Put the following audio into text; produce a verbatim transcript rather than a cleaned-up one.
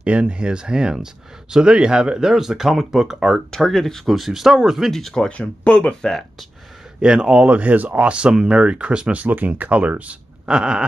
In his hands. So there you have it. There's the comic book art Target exclusive Star Wars Vintage Collection Boba Fett in all of his awesome Merry Christmas looking colors.